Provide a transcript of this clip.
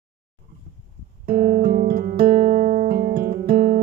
(no speech)